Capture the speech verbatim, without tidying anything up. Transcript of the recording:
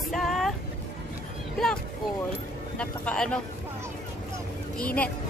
Sa Blackpool. Napaka ano, init.